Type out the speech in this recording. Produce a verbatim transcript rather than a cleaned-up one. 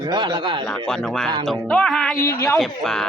ลากบอลออกมาตรง ตัวหาอีกเดี๋ยว เก็บป่า